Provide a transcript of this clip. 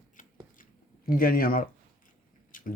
কি জানি আমার।